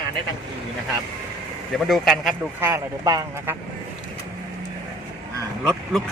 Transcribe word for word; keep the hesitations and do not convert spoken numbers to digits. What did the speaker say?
งานได้ทันทีนะครับ เดี๋ยวมาดูกันครับดูค่าอะไรได้บ้างนะครับ อ่ารถลูก